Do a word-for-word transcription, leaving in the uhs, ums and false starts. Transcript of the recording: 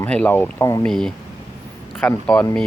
ให้เราต้องมี ขั้นตอนมี